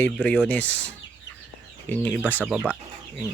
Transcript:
Briones. Yun yung iba sa baba. Yun.